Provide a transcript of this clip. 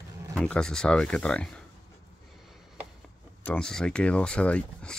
Nunca se sabe qué traen. Entonces ahí quedó